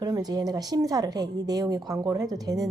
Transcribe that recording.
그러면 이제 얘네가 심사를 해. 이 내용이 광고를 해도 되는.